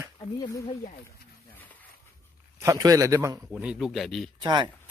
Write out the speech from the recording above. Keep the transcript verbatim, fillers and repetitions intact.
อันนี้ยังไม่ค่อยใหญ่หรอก ทำช่วยอะไรได้บ้างโอ้โหนี่ลูกใหญ่ดี ใช่